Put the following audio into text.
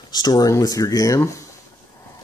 storing with your game.